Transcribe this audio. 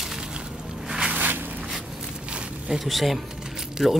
Để tôi xem lỗ.